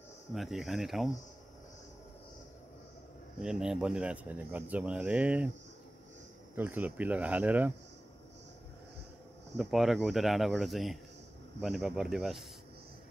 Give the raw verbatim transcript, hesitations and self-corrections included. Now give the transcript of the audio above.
माथि खाने ठाउँ यो नयाँ बनिरहेको छ अहिले, गज्ज बनाएर ठुल्ठुलो पिलर हालेर। अन्त परको उता डाँडाबाट चाहिँ बनेपा बर्दिवास।